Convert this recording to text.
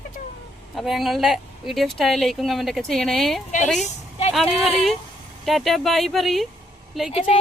അപ്പൊ ഞങ്ങളുടെ വീഡിയോ ഇഷ്ടമായ ലൈക്കും കമന്റ് ഒക്കെ ചെയ്യണേ. പറയ് ആമി, പറയ് ടാറ്റ ബൈ പറയ്, ലൈക്ക്.